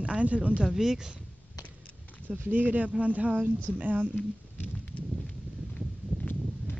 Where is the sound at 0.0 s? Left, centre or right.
Right.